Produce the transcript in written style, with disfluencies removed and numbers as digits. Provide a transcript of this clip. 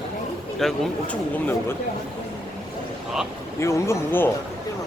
야, 이거 엄청 무겁네, 은근. 아? 이거 은근 무거워.